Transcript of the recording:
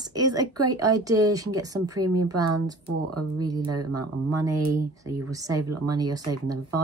Is a great idea. You can get some premium brands for a really low amount of money, so you will save a lot of money. You're saving the